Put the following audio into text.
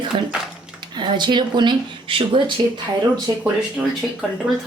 જે લોકોને શુગર છે, થાઇરોઇડ છે, કોલેસ્ટ્રોલ છે, કંટ્રોલ.